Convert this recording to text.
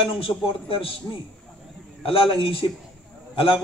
Nung supporters mi, ala lang isip. Ala.